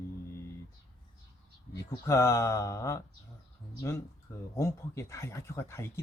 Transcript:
이 국화는 그 온폭에 다 약효가 다 있기.